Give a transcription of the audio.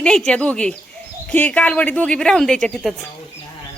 न्यायच्या दोघी, ही कालवडी दोघी बी राहून द्यायच्या तिथंच.